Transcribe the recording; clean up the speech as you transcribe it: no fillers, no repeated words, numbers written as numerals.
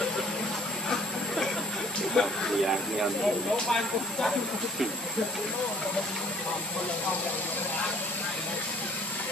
យ៉ាងញ៉ាំ។